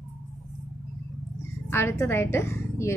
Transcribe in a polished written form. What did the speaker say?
അടുത്തതായിട്ട് ഈ